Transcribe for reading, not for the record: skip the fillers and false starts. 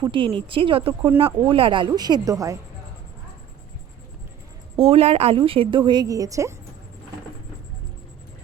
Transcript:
ফুটিয়ে নিচ্ছি যতক্ষণ না ওল আর আলু সেদ্ধ হয়। ওল আর আলু সেদ্ধ হয়ে গিয়েছে।